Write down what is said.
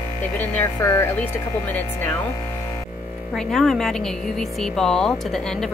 They've been in there for at least a couple minutes now. Right now I'm adding a UVC ball to the end of